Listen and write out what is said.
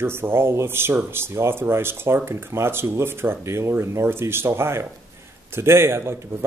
For All Lift Service, the authorized Clark and Komatsu lift truck dealer in Northeast Ohio. Today, I'd like to provide